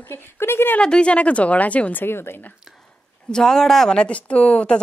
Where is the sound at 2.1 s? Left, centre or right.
Left.